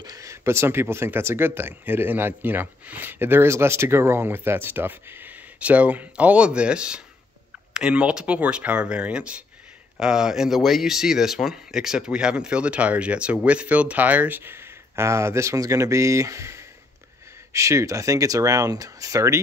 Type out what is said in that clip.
But some people think that's a good thing. You know, there is less to go wrong with that stuff. So all of this in multiple horsepower variants, and the way you see this one, except we haven't filled the tires yet. So with filled tires, this one's going to be, shoot, I think it's around 30.